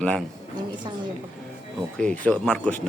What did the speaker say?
Lang. Yung isang yun po. Okay, so Marcos na.